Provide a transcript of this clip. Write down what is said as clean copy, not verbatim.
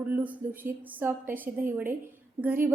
लुसलुशीत सॉफ्ट असे दहीवडे घरी.